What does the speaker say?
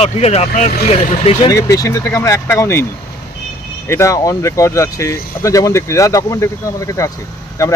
ঠিক আছে, আপনারা ঠিক আছে, পেশেন্ট পেশেন্টের থেকে আমরা এক টাকাও নেইনি, এটা অন রেকর্ড আছে। আপনার যেমন দেখতে, যা ডকুমেন্ট দেখতে চান আমাদের কাছে আছে। আমরা।